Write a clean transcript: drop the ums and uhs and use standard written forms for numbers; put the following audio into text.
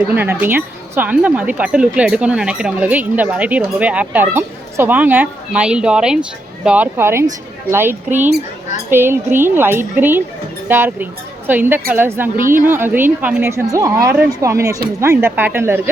இருக்குன்னு நினைப்பீங்க. ஸோ அந்த மாதிரி பட்டு லுக்கில் எடுக்கணும்னு நினைக்கிறவங்களுக்கு இந்த வெரைட்டி ரொம்பவே ஆப்டாக இருக்கும். ஸோ வாங்க, mild orange, dark orange, light green, pale green, light green, dark green. So இந்த கலர்ஸ் தான். க்ரீனும் க்ரீன் காம்பினேஷன்ஸும் ஆரஞ்சு காம்பினேஷன்ஸ் தான் இந்த பேட்டர்னில் இருக்குது.